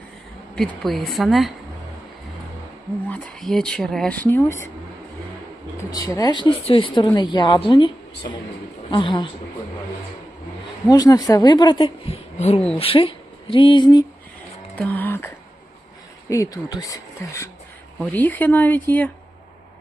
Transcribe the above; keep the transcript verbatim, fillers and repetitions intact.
Підписане. От, є черешні ось. Тут черешні, з цієї сторони яблуні. Самому Ага. Такое нравится. Можна все вибрати. Груші різні. Так. І тут ось теж горіхи навіть є.